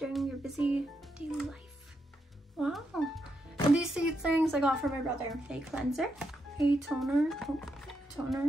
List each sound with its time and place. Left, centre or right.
0.0 s music: centre
1.2 s a child's voice: centre
2.6 s music: centre